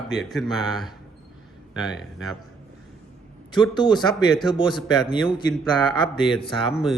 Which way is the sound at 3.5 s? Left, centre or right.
Centre.